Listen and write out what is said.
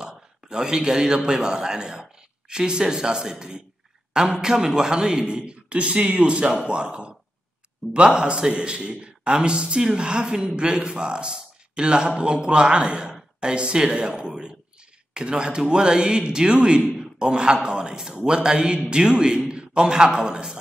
Marka wixii gaadiida by baa la raacinayaa. She said, saasay tiri, "I'm coming," waxaan u yimi, "to see you," si aan ku arko. But, hase yeeshee, "I'm still having breakfast," ilaa hadda waan quraacanayaa, I said, ayaa ku idhi. Kadibna waxay tiri, "What are you doing?" Oo maxaad qabanaysaa? What are you doing? Oo maxaad qabanaysaa?